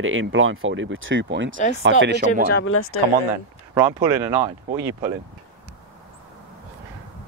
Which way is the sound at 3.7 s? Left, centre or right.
Centre.